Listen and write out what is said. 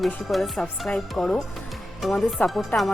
বেশি করে সাবস্ক্রাইব করো। তোমাদের সাপোর্টটা আমার।